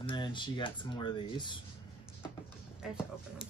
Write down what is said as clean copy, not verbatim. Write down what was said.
And then she got some more of these. I have to open them.